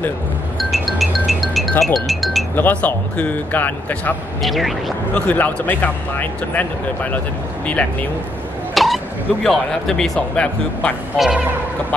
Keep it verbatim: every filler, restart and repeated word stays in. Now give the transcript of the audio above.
หนึ่ง ครับผมแล้วก็สองคือการกระชับนิ้วก็คือเราจะไม่กำไม้จนแน่นจนเกินไปเราจะ relax นิ้ว ลูกหยอดนะครับจะมีสองแบบคือปัดออกกับ